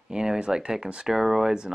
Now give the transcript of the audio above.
You know, he's like taking steroids and